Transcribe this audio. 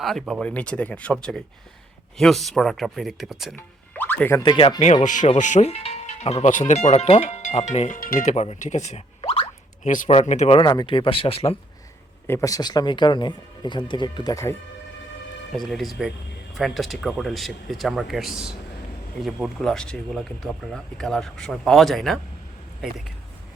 আরে বাবারে, নিচে দেখেন সব জায়গায় হিউজ প্রোডাক্ট আপনি দেখতে পাচ্ছেন। এখান থেকে আপনি অবশ্যই অবশ্যই আপনার পছন্দের প্রোডাক্টটা আপনি নিতে পারবেন, ঠিক আছে? হিউজ প্রোডাক্ট নিতে পারবেন। আমি একটু এই পাশে আসলাম, এই পাশে আসলাম এই কারণে এখান থেকে একটু দেখাই। এই যে ladies bag, fantastic crocodile shape, এই চামড়া ক্যাটস, এই যে বুটগুলো আসছে, এগুলো কিন্তু আপনারা এই কালার সবসময় পাওয়া যায় না। এই দেখেন।